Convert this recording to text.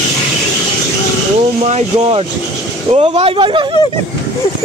ও মাই god, ও ভাই ভাই ভাই।